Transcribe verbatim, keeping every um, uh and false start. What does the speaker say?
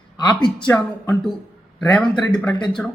ఆపిచ్చాను అంటూ రేవంత్ రెడ్డి ప్రకటించడం.